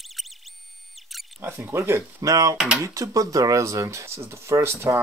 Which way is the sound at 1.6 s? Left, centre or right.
Right.